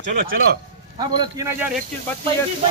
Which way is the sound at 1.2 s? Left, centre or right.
Centre.